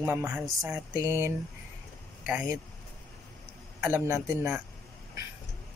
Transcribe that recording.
Nagmamahal sa atin, kahit alam natin na.